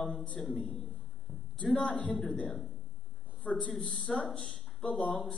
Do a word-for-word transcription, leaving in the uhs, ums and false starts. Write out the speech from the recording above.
To me. Do not hinder them, for to such belongs